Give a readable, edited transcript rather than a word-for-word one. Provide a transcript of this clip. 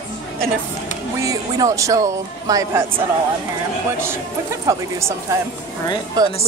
And if we don't show my pets at all on here, which we could probably do sometime. Right. But